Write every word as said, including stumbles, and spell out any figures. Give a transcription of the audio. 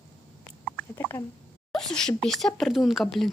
Я така. Ну, зашибись, ця пердунка, блін.